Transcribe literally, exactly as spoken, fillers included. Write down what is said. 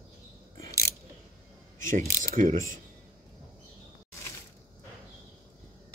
Şu şekilde sıkıyoruz.